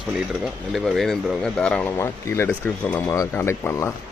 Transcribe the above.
பண்ணிகிட்டு இருக்கோம். கண்டிப்பாக வேணுன்றவங்க தாராளமாக கீழே டிஸ்கிரிப்ஷன் நம்ம கான்டாக்ட் பண்ணலாம்.